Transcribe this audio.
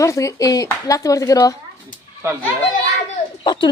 এই লাত্তি মারতে কেন? পাথর।